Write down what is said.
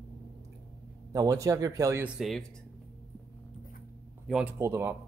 Now once you have your PLU saved, you want to pull them up.